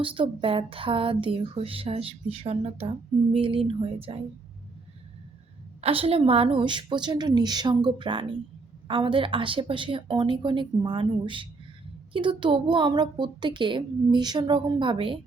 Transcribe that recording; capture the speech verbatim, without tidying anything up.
সমস্ত ব্যথা, দীর্ঘশ্বাস, বিষণ্ণতা বিলীন হয়ে যায়। আসলে মানুষ প্রচণ্ড নিঃসঙ্গ প্রাণী। আমাদের আশেপাশে অনেক অনেক মানুষ, কিন্তু তবুও আমরা প্রত্যেকে ভীষণ রকমভাবে।